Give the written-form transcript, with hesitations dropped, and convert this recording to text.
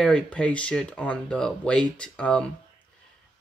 Very patient on the wait.